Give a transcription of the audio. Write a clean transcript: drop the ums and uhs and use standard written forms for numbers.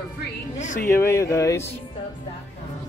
See you later, guys.